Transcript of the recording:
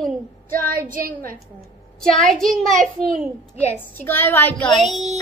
Charging my phone. Charging my phone. Yes, she got it right, guys.